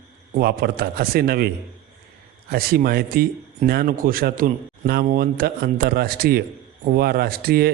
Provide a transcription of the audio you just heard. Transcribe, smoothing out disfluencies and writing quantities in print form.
वापरतात असे नव्हे, अशी माहिती ज्ञानकोशातून नामवंत आंतरराष्ट्रीय वा राष्ट्रीय.